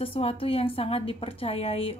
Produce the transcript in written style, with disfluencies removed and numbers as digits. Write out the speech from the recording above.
Sesuatu yang sangat dipercayai.